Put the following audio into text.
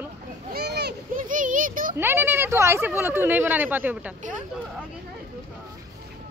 नहीं, मुझे ये दो। नहीं नहीं नहीं, तू ऐसे बोलो, तू नहीं बनाने पाते हो बेटा।